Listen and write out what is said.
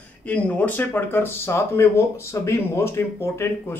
In note से पढ़कर साथ में वो सभी मोस्ट इंपॉर्टेंट।